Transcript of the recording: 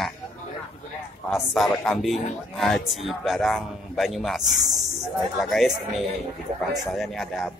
Pasar Kambing Ajibarang Banyumas. Baiklah guys, ini di depan saya ini ada